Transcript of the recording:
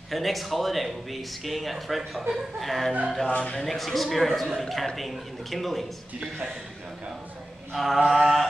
Her next holiday will be skiing at Thredbo, and her next experience will be camping in the Kimberleys. Did you take her to Kalkara?